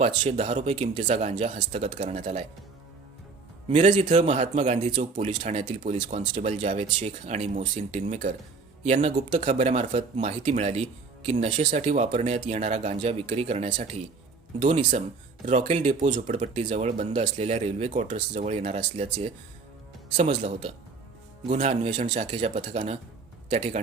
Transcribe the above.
510 रुपये किमतीचा गांजा हस्तगत करण्यात आलाय. मिरज इथं महात्मा गांधी चौक पोलीस ठाण्यातील पोलीस कॉन्स्टेबल जावेद शेख आणि मोहसिन टिनमेकर यांना गुप्त खबऱ्यामार्फत माहिती मिळाली की नशेसाठी वापरण्यात येणारा गांजा विक्री करण्यासाठी दोन इसम रॉकेल डेपो झोपडपट्टीजवळ बंद असलेल्या रेल्वे क्वार्टर्सजवळ येणार असल्याचे समजलं होतं. गुन्हा अन्वेषण शाखेच्या पथकानं त्या ठिकाणी.